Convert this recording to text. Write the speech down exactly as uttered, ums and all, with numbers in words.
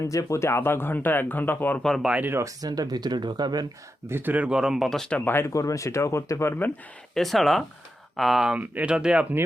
যে প্রতি আধা ঘন্টা এক ঘন্টা পর পর বাইরের অক্সিজেনটা ভিতরে ঢোকাবেন, ভিতরের গরম বাতাসটা বাহির করবেন, সেটাও করতে পারবেন। এছাড়া এটাতে আপনি।